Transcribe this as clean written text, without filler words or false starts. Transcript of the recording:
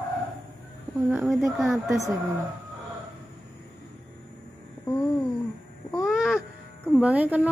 Oh, nak wite kates ya kono. Oh, wah, kembangnya kena.